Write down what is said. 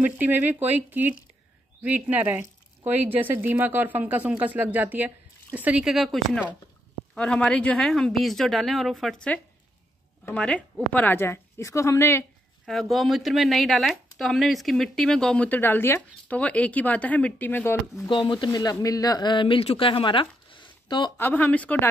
मिट्टी में भी कोई कीट वीट ना रहे, कोई जैसे दीमक और फंगस उंकस लग जाती है, इस तरीके का कुछ ना हो। और हमारी जो है हम बीज जो डालें और वो फट से हमारे ऊपर आ जाए। इसको हमने गौमूत्र में नहीं डाला है, तो हमने इसकी मिट्टी में गौमूत्र डाल दिया, तो वो एक ही बात है, मिट्टी में गौमूत्र मिल चुका है हमारा। तो अब हम इसको डाल।